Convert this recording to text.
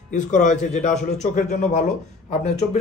Use করা হয়েছে, যেটা আসলে চোখের জন্য ভালো। আপনি 24।